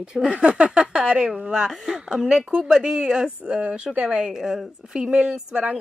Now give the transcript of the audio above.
છું. અરે વાહ, અમને ખૂબ બધી શું કહેવાય, ફિમેલ.